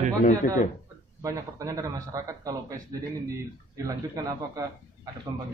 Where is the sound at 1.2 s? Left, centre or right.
Centre.